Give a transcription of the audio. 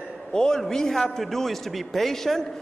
All we have to do is to be patient.